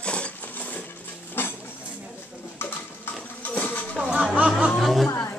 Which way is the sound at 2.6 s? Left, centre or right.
Left.